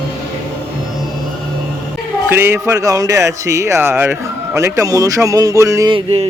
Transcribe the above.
ক্রেফার গ্রাউন্ডে আছি, আর অনেকটা মনসা মঙ্গল নিয়ে যে